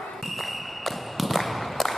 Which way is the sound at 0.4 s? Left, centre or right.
Centre.